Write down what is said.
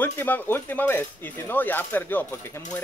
Última vez. Y si no, ya perdió, porque esa mujer.